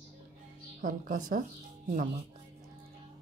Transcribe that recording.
हल्का सा नमक।